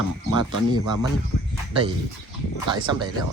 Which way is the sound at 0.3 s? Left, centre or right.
Left.